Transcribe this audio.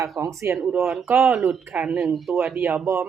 ของเซียนอุดรก็หลุดค่ะหนึ่งตัวเดียวบอ